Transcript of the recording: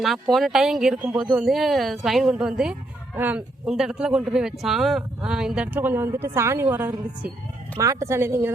நான் போன டைம் இங்கே இருக்கும்போது வந்து ஸ்வைன் கொண்டு வந்து இந்த இடத்துல கொண்டு போய் வச்சான். இந்த இடத்துல கொஞ்சம் வந்துட்டு சாணி உரம் இருந்துச்சு, மாட்டு சாணி இங்கே.